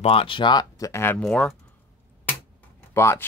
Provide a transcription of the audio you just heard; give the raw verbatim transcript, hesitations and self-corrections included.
Bot shot to add more. Bot.